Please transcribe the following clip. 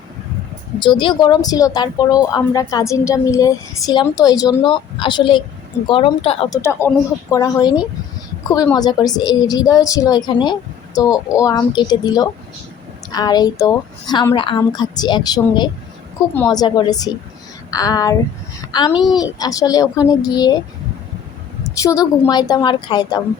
যদিও গরম ছিল, তারপরেও আমরা কাজিনরা মিলে ছিলাম, তো এই জন্য আসলে গরমটা অতটা অনুভব করা হয়নি। খুবই মজা করেছি। এই হৃদয়ও ছিল এখানে, তো ও আম কেটে দিল। আর এই তো আমরা আম খাচ্ছি একসঙ্গে, খুব মজা করেছি। আর আমি আসলে ওখানে গিয়ে শুধু ঘুমাইতাম আর খাইতাম।